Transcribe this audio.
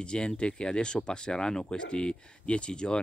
Gente che adesso passeranno questi 10 giorni.